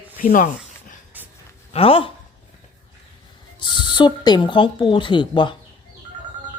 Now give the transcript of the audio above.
พี่น้อง เอา สุดเต็มของปูถืกบ่